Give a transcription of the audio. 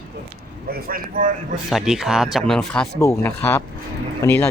สวัสดีครับ จากเมืองสตราสบูร์กนะครับ วันนี้เรา